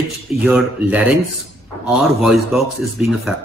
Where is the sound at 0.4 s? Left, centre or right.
Centre.